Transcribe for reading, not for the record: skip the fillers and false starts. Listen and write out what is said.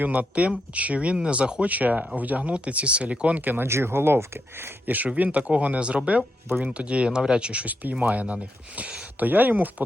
Над тим, чи він не захоче вдягнути ці силіконки на джиголовки. І щоб він такого не зробив, бо він тоді навряд чи щось піймає на них, то я йому в